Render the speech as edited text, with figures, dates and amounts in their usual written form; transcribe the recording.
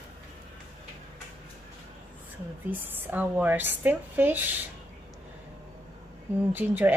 So this is our steamed fish in ginger.